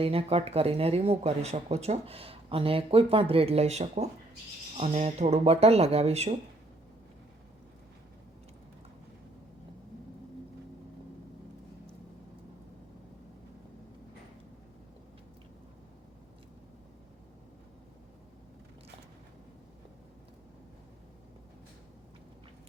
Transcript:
લઈને કટ કરીને રિમૂવ કરી શકો છો અને કોઈ પણ બ્રેડ લઈ શકો. અને થોડું બટર લગાવીશું.